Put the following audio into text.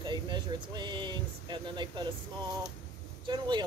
They measure its wings, and then they put a small, generally a